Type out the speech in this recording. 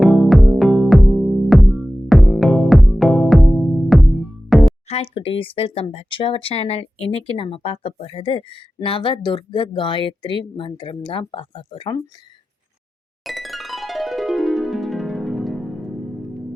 Hi குட்டீஸ், welcome back to our channel. இன்றைக்கி நம்ம பார்க்க போகிறது நவதுர்க காயத்ரி மந்திரம் தான் பார்க்க போகிறோம்.